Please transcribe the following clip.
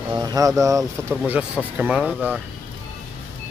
هذا الفطر مجفف كمان. هذا.